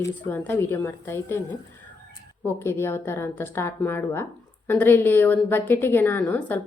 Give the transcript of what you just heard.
ತಿಳಿಸುವಂಥ video ಮಾಡ್ತಾ ಇದ್ದೇನೆ. Okay, ಇದು ಯಾವ ಥರ ಅಂತ ಸ್ಟಾರ್ಟ್ ಮಾಡುವ. ಅಂದರೆ ಇಲ್ಲಿ ಒಂದು ಬಕೆಟಿಗೆ ನಾನು ಸ್ವಲ್ಪ